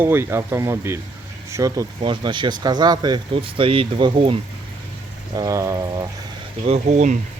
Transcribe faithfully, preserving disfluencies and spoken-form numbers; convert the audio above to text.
Автомобіль. Що тут можна ще сказати? Тут стоїть двигун. Е, Двигун.